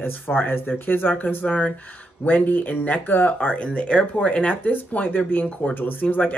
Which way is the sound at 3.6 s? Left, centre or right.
Left.